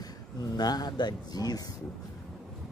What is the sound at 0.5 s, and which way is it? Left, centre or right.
Speech, left.